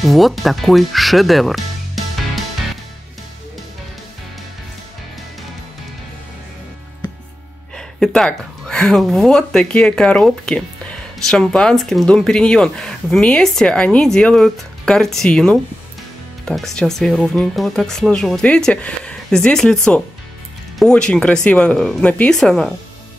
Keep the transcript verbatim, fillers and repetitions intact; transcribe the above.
Вот такой шедевр. Итак, вот такие коробки с шампанским Дом Периньон. Вместе они делают картину. Так, сейчас я ее ровненько вот так сложу. Вот видите, здесь лицо очень красиво написано.